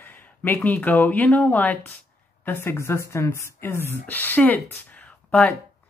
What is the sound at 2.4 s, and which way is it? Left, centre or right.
Speech, left.